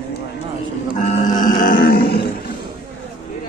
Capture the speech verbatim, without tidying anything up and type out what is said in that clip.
না।